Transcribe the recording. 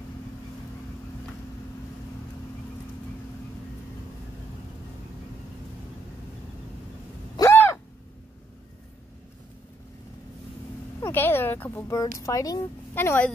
Okay, there are a couple birds fighting. Anyway,